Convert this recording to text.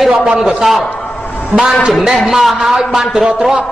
រកបុណ្យកុសល បានចំណេះមកហើយ បានទៅរកទ្រព្យ។